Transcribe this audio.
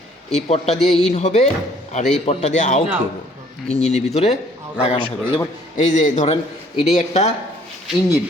এই পটটা দিয়ে ইন হবে আর এই পটটা দিয়ে আউট হবে, ইঞ্জিনের ভিতরে লাগানো হবে। যেমন এই যে ধরেন এটাই একটা ইঞ্জিন।